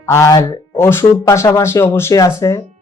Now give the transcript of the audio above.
আর ওষুধ পাশাপাশি অবশ্যই আছে।